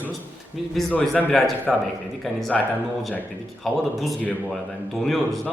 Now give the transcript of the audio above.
Biz de o yüzden birazcık daha bekledik. Hani zaten ne olacak dedik. Hava da buz gibi bu arada. Hani donuyoruz da.